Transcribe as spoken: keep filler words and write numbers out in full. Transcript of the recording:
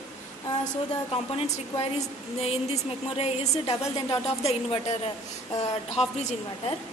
Uh, so the components required is in this McMurray is double than that of the inverter, uh, uh, half bridge inverter.